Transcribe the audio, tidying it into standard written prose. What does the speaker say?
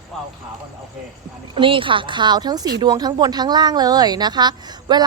เอาขาวก่อนโอเคอัน นี่ค่ะ ขาวทั้ง4ดวงทั้งบนทั้งล่างเลยนะคะ เวลา